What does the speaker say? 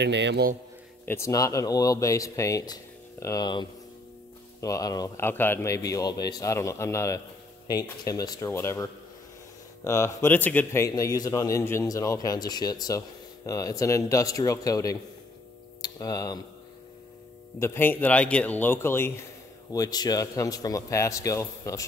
Enamel. It's not an oil-based paint. Well, I don't know. Alkyd may be oil-based. I don't know. I'm not a paint chemist or whatever. But it's a good paint, and they use it on engines and all kinds of shit. So it's an industrial coating. The paint that I get locally, which comes from Apasco,